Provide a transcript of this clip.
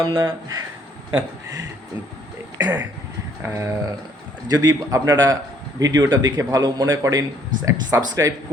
না। যদি আপনারা ভিডিওটা দেখে ভালো মনে করেন, একটা সাবস্ক্রাইব।